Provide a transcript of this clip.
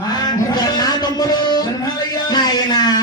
నా తమ్ముడు నాయన.